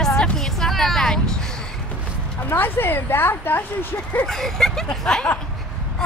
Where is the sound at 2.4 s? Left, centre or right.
Left.